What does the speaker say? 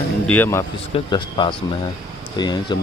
DM office के just पास में है। तो यहीं से।